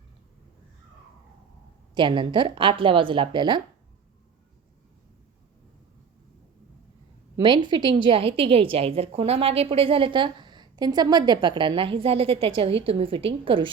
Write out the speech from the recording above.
त्यानंतर आतल्या बाजूला आपल्याला मेन फिटिंग जी आहे ती घ्यायची आहे. जर खुणा मागे पुढे झाले तर त्यांचा मध्य पकडा, नाही झालं तर त्याच्यावरही तुम्ही फिटिंग करू शकता.